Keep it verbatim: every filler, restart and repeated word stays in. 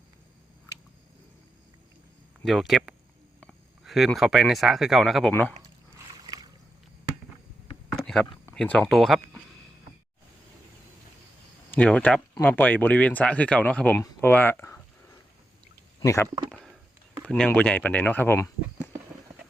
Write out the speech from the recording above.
เดี๋ยวเก็บ คืนเข้าไปในสระคือเก่านะครับผมเนาะ นี่ครับเห็นสองตัวครับ เดี๋ยวจับมาปล่อยบริเวณสระคือเก่าเนาะครับผมเพราะว่า นี่ครับ เพิ่นยังบ่ใหญ่ปานใดเนาะครับผม